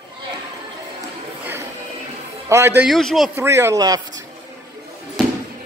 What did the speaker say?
All right, the usual three are left.